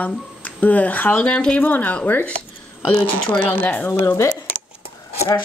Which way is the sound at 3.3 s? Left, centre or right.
Left.